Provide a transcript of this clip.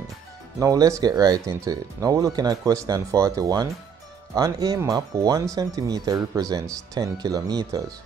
Now let's get right into it. Now we're looking at question 41. On a map, 1 centimeter represents 10 kilometers.